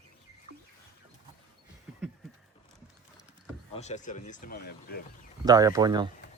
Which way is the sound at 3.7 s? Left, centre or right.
Left.